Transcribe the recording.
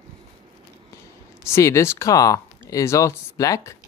See, this car is also black.